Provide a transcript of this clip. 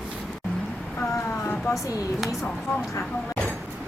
ป.4 มี2ห้องค่ะห้องแรก